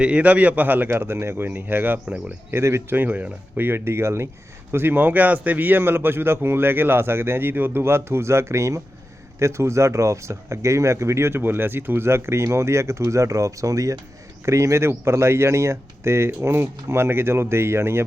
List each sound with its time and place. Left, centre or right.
0.0 s a man's voice: centre
2.0 s speech: centre
2.5 s a man's voice: right